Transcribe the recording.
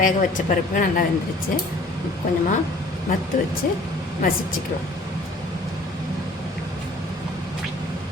வேக வச்ச பருப்பு நல்லா வெந்துருச்சு. கொஞ்சமாக மத்து வச்சு மசிச்சுக்கலாம்.